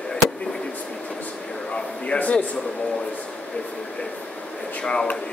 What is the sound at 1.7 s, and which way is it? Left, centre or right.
Speech, left.